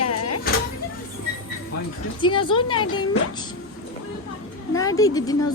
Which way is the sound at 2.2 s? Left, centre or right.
Centre.